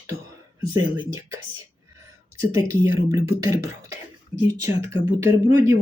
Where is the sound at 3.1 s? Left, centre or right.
Centre.